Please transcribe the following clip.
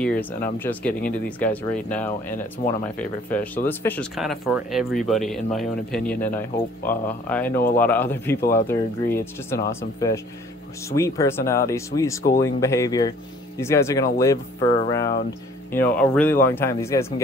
Years, and I'm just getting into these guys right now, and it's one of my favorite fish. So this fish is kind of for everybody in my own opinion, and I hope, I know a lot of other people out there agree. It's just an awesome fish. Sweet personality, sweet schooling behavior. These guys are going to live for around, you know, a really long time. These guys can get